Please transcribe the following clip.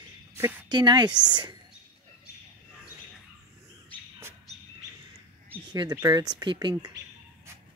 Pretty nice. You hear the birds peeping.